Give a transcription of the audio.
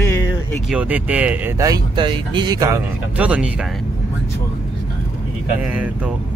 駅を出て、だいたい2時間、ちょうど2時間ね。ほんまにちょうど2時間よ。いい感じ。